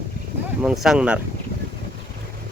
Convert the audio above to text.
मग सांगणार.